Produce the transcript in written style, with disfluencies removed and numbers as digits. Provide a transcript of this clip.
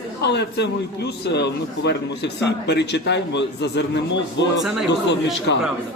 Але це мій плюс. Ми повернемося всі, перечитаємо, зазирнемо Це до словничка. Правда.